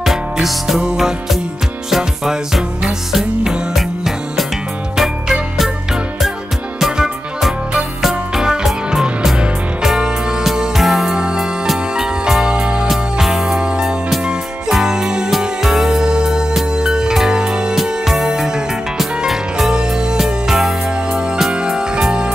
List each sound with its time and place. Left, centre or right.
0.0 s music: centre
6.8 s music: centre